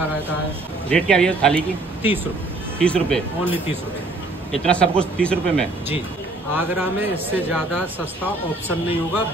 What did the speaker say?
रायता है। रेट क्या है थाली की? 30 रुपये। 30 रुपये? ओनली 30 रुपये। इतना सब कुछ 30 रुपये में? जी, आगरा में इससे ज़्यादा सस्ता ऑप्शन नहीं होगा।